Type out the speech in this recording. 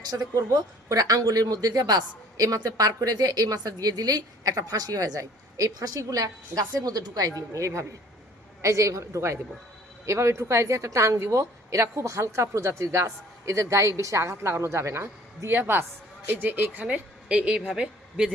একসাথে করব, করে আঙ্গুলের মধ্যে দিয়ে বাস এই মাথায় পার করে দিয়ে এই মাথা দিয়ে দিলেই একটা ফাঁসি হয়ে যায়। এই ফাঁসিগুলা গাছের মধ্যে ঢুকাই দিই আমি এইভাবে, এই যে এইভাবে ঢুকাই দেবো, এভাবে ঢুকাই দিয়ে একটা টান দিব। এরা খুব হালকা প্রজাতির গাছ, এদের গায়ে বেশি আঘাত লাগানো যাবে না। দিয়ে বাস এই যে এইখানে এইভাবে বেঁধে।